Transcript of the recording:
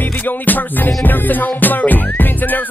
Be the only person in the nursing home flirting. Pins a nurse.